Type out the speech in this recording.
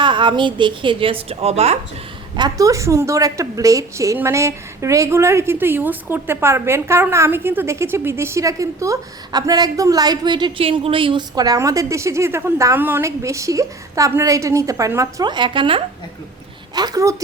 আমি দেখে জাস্ট অবাক, এত সুন্দর একটা ব্লেড চেইন, মানে রেগুলার কিন্তু ইউজ করতে পারবেন। কারণ আমি কিন্তু দেখেছি বিদেশিরা কিন্তু আপনার একদম লাইট ওয়েটের চেইনগুলো ইউজ করে। আমাদের দেশে যেহেতু এখন দাম অনেক বেশি, তা আপনারা এটা নিতে পারেন মাত্র 1 আনা 1 রত্তি।